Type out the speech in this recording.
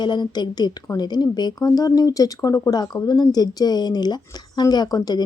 ಎಲ್ಲನೂ ತೆಗೆದು ಇಟ್ಕೊಂಡಿದ್ದೀನಿ. ಬೇಕು ಅಂದವ್ರು ನೀವು ಜಜ್ಕೊಂಡು ಕೂಡ ಹಾಕೋಬೋದು. ನಾನು ಜಜ್ಜೆ ಏನಿಲ್ಲ, ಹಾಗೆ ಹಾಕ್ಕೊತಿದ್ದೀನಿ.